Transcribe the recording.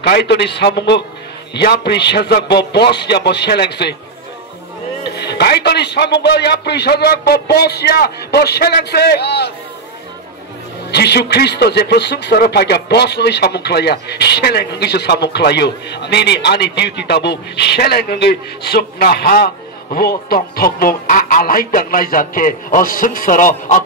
Kaitorni samungo yapri sejak bo boss ya bo seleng se. Kaitorni samungo yapri sejak bo boss ya bo seleng se. Jisu Khristo jephru swngcharo phaikha boss wngwi samung khlaiya, seleng wngwi se samung khlaio. Nini ani duty tabuk seleng wngwi chuknoha o tongthokmung a alaida wngnai jat khe o swngcharo.